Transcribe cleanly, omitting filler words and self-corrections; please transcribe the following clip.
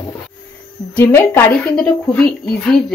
ডিমের কারি কিন্তু এটা খুবই ইজি।